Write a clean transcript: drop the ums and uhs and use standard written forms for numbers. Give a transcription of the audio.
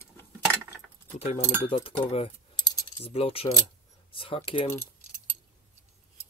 Tutaj mamy dodatkowe zblocze z hakiem.